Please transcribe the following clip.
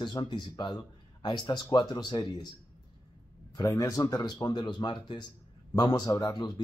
Acceso anticipado a estas cuatro series. Fray Nelson te responde los martes, vamos a orar los